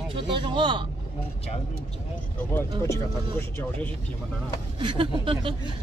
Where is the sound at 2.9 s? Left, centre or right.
Centre.